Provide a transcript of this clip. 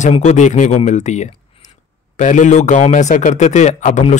हमको देखने को मिलती है। पहले लोग गांव में ऐसा करते थे, अब हम लोग।